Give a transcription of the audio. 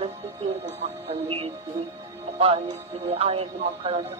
ಸ್ಥಿತಿಯನ್ನು ಕೊಟ್ಟು ತಂದೆ ಯೇಸುವೆ. ಅಪ್ಪ ಯೇಸುವೆ, ಆ ಎರಡು ಮಕ್ಕಳನ್ನು.